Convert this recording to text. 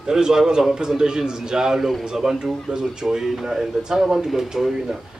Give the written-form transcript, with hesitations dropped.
That is why kwenza ama-presentations njalo ukuze abantu bezojoyina, and the time abantu bejoyina.